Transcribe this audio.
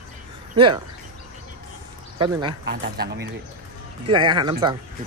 เนี่ย แป๊บนึงนะ อาหารตามสั่งก็มีนะพี่ ที่ไหนอาหารตามสั่ง